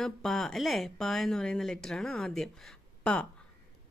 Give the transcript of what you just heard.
പ അല്ലേ? പ എന്ന് പറയുന്ന ലെറ്ററാണ് ആദ്യം. പ.